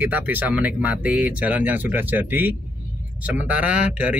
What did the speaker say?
Kita bisa menikmati jalan yang sudah jadi. Sementara dari